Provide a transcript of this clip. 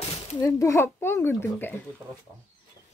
Mbok apa ngundeng kek? Terus to.